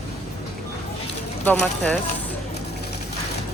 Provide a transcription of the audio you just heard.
Domates.